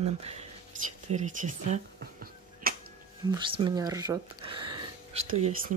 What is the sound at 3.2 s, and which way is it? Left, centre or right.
Speech, centre.